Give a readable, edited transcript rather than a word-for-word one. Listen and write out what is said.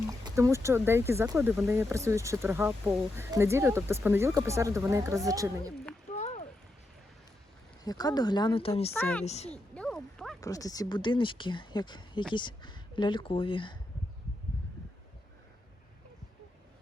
Тому що деякі заклади, вони працюють з четверга по неділю, тобто з понеділка по середу вони якраз зачинені. Яка доглянута місцевість. Просто ці будиночки, як якісь лялькові.